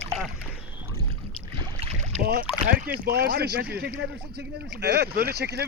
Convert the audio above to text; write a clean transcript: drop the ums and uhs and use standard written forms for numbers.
Herkes bağırsın şimdi. Çekinebilirsin, çekinebilirsin. Evet, böyle çekilebilir.